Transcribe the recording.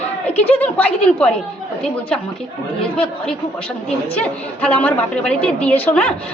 কিছুদিন কয়েকদিন পরে ওতে বলছে আমাকে একটু দিয়ে আসবে, ঘরে খুব অশান্তি হচ্ছে, তাহলে আমার বাপের বাড়িতে দিয়ে এসো না।